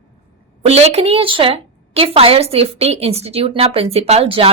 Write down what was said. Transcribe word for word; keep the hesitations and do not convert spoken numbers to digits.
ઉલ્લેખનીય છે કે ફાયર સેફ્ટી ઇન્સ્ટિટ્યૂટના પ્રિન્સિપાલ.